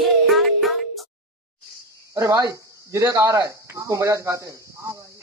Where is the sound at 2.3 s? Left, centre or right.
Right.